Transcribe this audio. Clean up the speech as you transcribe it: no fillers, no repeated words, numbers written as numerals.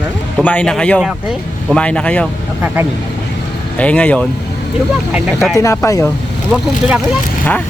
Kumain na kayo. Okay. Kumain na kayo. Kakanina. Eh ngayon, Di ba? ito tinapay oh. Huwag kong tinapay yan. Ha?